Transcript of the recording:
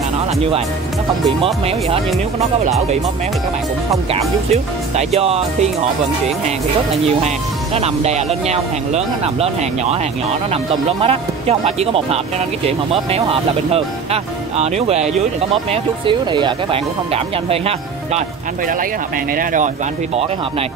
Nó là như vậy, nó không bị móp méo gì hết. Nhưng nếu nó có lỡ bị móp méo thì các bạn cũng thông cảm chút xíu, tại do khi họ vận chuyển hàng thì rất là nhiều hàng nó nằm đè lên nhau, hàng lớn nó nằm lên hàng nhỏ, hàng nhỏ nó nằm tùm lum hết á, chứ không phải chỉ có một hộp, cho nên cái chuyện mà móp méo hộp là bình thường ha. Nếu về dưới thì có móp méo chút xíu thì các bạn cũng thông cảm cho anh Phi ha. Rồi anh Phi đã lấy cái hộp hàng này ra rồi và anh Phi bỏ cái hộp này.